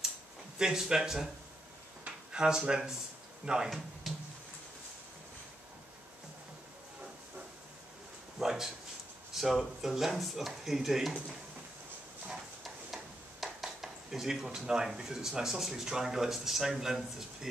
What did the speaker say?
This vector has length 9. Right, so the length of PD is equal to 9 because it's an isosceles triangle, it's the same length as